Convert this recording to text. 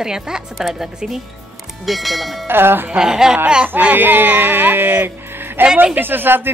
Ternyata setelah datang ke sini, gue suka banget. Asik. Emang disesatin.